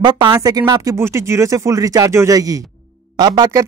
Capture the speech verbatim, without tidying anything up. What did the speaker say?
लगभग पांच सेकंड में आपकी बूस्ट जीरो से फुल रिचार्ज हो जाएगी। अब बात करते।